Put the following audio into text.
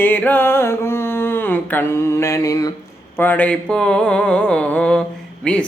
நீராகும் கண்ணனின் படைப்போ.